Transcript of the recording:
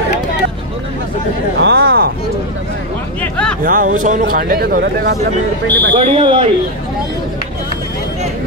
हाँ यहाँ वो सोनू खांडे के दौरे देखा। बढ़िया भाई।